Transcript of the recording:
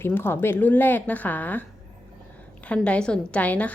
พิมพ์ขอเบ็ดรุ่นแรกนะคะ ท่านใดสนใจนะคะ